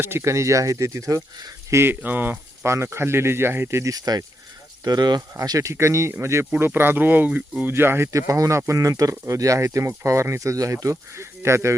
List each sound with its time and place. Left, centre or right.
0.0 s speech: right
1.9 s speech: right
2.6 s speech: right
3.8 s speech: right
5.4 s speech: right
5.7 s speech: right
6.6 s speech: right
8.1 s speech: right
10.8 s speech: right